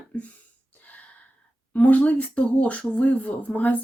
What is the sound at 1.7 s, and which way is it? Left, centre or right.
Speech, left.